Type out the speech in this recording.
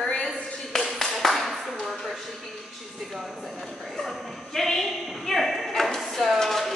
Is she gets a chance to work or she can choose to go and sit in a parade. Okay. Jenny, here. And so.